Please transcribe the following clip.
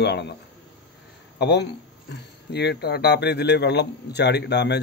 കാണുന്നത്. അപ്പം ഈ ടാപ്പിൽ ഇതിൽ വെള്ളം ചാടി ഡാമേജ്.